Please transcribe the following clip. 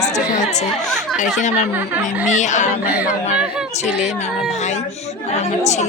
মিষ্টি খাওয়াচ্ছে। আর এখানে আমার মেয়ে আর আমার মামার ছেলে, মানে আমার ভাই আর আমার ছেলে।